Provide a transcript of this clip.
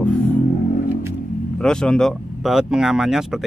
Terus untuk baut pengamannya seperti